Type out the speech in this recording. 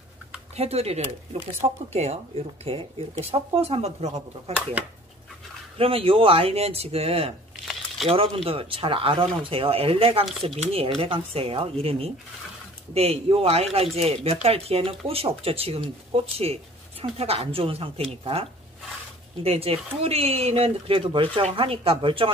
테두리를 이렇게 섞을게요. 이렇게 섞어서 한번 들어가 보도록 할게요. 그러면 요 아이는 지금 여러분도 잘 알아놓으세요. 엘레강스, 미니 엘레강스예요, 이름이. 근데 요 아이가 이제 몇 달 뒤에는 꽃이 없죠. 지금 꽃이 상태가 안 좋은 상태니까. 근데 이제 뿌리는 그래도 멀쩡하니까 멀쩡한.